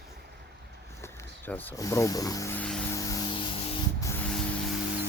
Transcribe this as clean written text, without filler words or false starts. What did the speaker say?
Зараз обробимо.